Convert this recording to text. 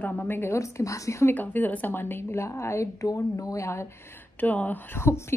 में गए और उसके बाद भी हमें काफ़ी ज़्यादा सामान नहीं मिला। I don't know यार, तो।